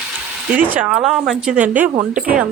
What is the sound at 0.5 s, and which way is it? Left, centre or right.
Speech, centre.